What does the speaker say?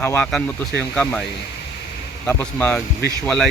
Hawakan mo to sa iyong kamay, tapos mag-visualize.